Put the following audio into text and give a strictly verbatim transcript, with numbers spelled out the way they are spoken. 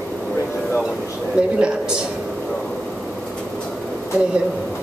Maybe not. Anywho.